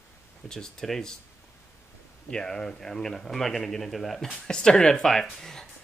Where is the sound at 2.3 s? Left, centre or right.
Centre.